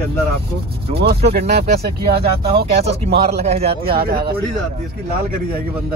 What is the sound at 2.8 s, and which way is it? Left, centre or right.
Speech, right.